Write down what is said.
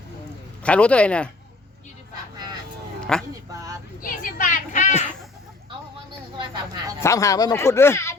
ขายโลเท่าไหร่เนี่ย ฮะ 20 บาทค่ะ เอาวางหนึ่งก็ว่า35 35ไว้มังคุดเด้อ